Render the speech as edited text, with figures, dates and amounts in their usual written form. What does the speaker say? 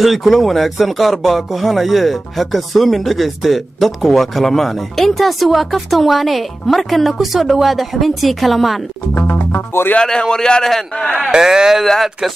Wixii kula wanaagsan qaar baa kohanayee, ha kasoomin dhegayste, dadku waa kalamaane. Intaasi waa kaftan waanee, markanna ku soo dhowaada xubintii Kalamaan. Waryaadhahen, waryaadhahen, eedaadka.